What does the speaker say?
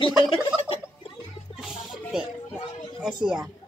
Te. Eh siya.